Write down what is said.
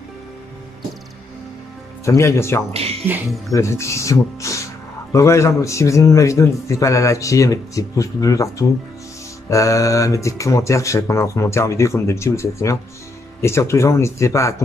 Familial, bien sûr. La discussion. Donc voilà, les gens, donc, si vous aimez ma vidéo, n'hésitez pas à la liker, à mettre des pouces bleus partout, à mettre des commentaires, je réponds en commentaire en vidéo comme d'habitude, vous savez très bien. Et surtout, les gens, n'hésitez pas à